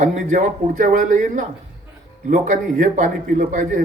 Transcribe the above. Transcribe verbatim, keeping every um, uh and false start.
आणि मी जेव्हा पुढच्या वेळेला येईल ना, लोकांनी हे पाणी पिलं पाहिजे.